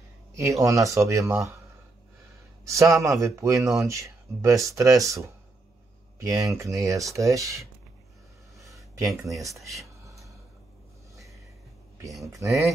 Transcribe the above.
I ona sobie ma sama wypłynąć bez stresu. Piękny jesteś. Piękny jesteś. Piękny.